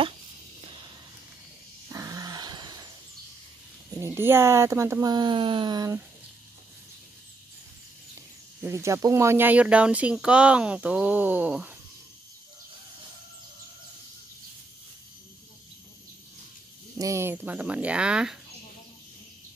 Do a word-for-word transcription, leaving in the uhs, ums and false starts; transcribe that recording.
Nah, ini dia teman-teman. Yuli Japung mau nyayur daun singkong tuh. Nih teman-teman ya.